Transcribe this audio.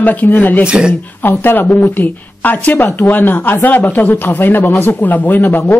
Alambaki nini, naliaki nini, aotala bongo te. Atie bato wana, aza na bato azotravaille na bango, azocollabore na bango.